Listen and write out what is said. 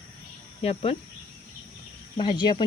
ही आपण भाजी आपण.